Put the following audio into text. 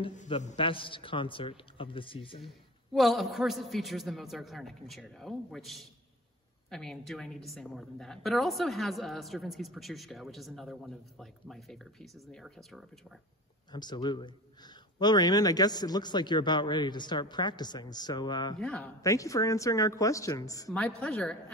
The best concert of the season? Well, of course it features the Mozart Clarinet Concerto, which, I mean, do I need to say more than that? But it also has Stravinsky's Petrouchka, which is another one of like my favorite pieces in the orchestral repertoire. Absolutely. Well, Raymond, I guess it looks like you're about ready to start practicing. So yeah. Thank you for answering our questions. My pleasure.